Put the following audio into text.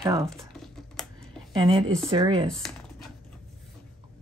Health. And it is serious.